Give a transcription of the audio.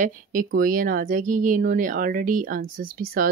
Equation आ जाएगी। ये इन्होंने ऑलरेडी आंसर्स भी साथ।